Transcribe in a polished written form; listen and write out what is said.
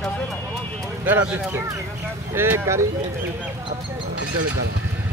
দাঁড়া দিচ্ছে এ গাড়ি দাঁড়া।